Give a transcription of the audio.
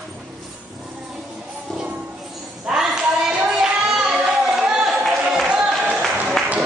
Santo, aleluya.